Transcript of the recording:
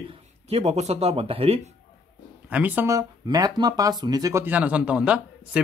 के भएको छ त भन्दाखेरि हामीसँग म्याथमा पास हुने चाहिँ कतिजना छन् त भन्दा?